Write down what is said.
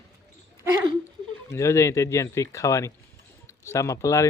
જોજે તેજિયાની ટ્રીક ખાવાની, સામાં પલાળી.